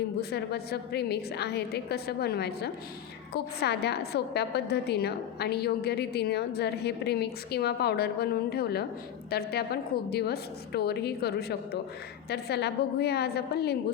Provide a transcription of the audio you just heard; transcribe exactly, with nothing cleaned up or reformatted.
लिंबू सरबतचं प्रीमिक्स आहे ते कसं बनवायचं. खूप साध्या सोप्या पद्धतीनं आणि योग्य रीतीनं जर हे प्रीमिक्स किंवा पावडर बनवून ठेवलं तर ते आपण खूप दिवस स्टोअरही करू शकतो. तर चला बघूया आज आपण लिंबू.